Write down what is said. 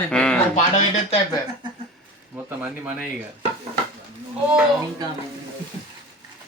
పాట పెట్టేస్తే అయిపోయారు. మొత్తం అన్ని మనే ఇక. ఇంకా.